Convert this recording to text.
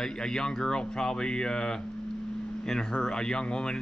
A young girl, probably a young woman.